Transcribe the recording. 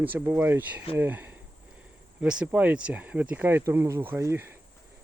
Бувають, висипається, витікає тормозуха. І